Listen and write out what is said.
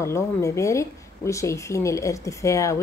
اللهم بارك، وشايفين الارتفاع.